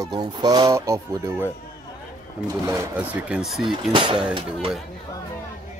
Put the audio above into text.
Gone far off with the well. Alhamdulillah, as you can see inside the well.